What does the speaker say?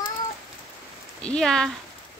Iya.